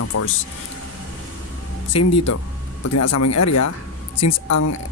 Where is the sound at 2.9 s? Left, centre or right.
Left.